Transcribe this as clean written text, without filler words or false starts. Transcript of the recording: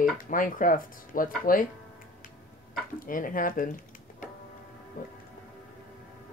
Minecraft Let's Play, and it happened.